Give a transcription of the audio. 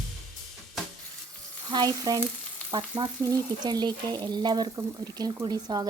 Hi friends, Padma's mini കിച്ചണിലേക്ക് എല്ലാവർക്കും ഒരിക്കൽ കൂടി സ്വാഗതം.